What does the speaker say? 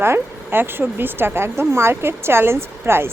120 টাকা, একদম market challenge price.